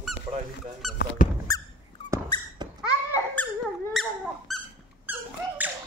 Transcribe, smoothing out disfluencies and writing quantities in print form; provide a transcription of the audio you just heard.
कपड़ा ही गंदा।